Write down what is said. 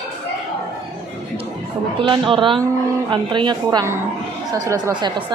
Kebetulan orang antrinya kurang. Saya sudah selesai pesan.